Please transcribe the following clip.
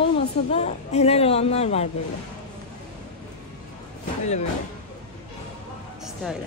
Olmasa da helal olanlar var böyle. Böyle böyle. İşte öyle.